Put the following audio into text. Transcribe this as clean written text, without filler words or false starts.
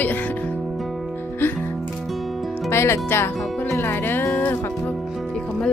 ไปละจ้ะขอบคุณหลายๆเด้อขอบคุณที่เขามา